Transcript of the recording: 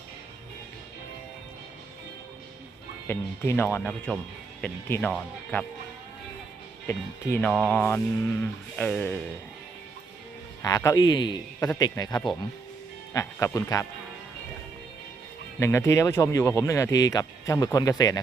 เป็นที่นอนนะผู้ชม เป็นที่นอนครับ เป็นที่นอน หาเก้าอี้พลาสติกหน่อยครับผม อ่ะขอบคุณครับ1 นาทีนะผู้ชมอยู่กับผม1 นาทีกับช่างหมึกคนเกษตรนะ